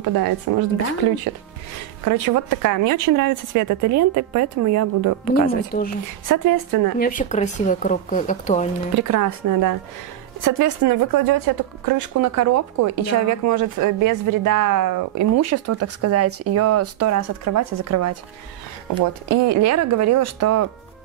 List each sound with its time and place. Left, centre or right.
0.0 s speech: right
2.0 s speech: right
5.3 s speech: centre
6.2 s speech: right
7.0 s speech: centre
8.9 s speech: right
19.2 s speech: right